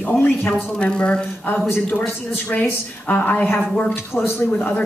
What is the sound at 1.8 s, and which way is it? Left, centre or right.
Speech, left.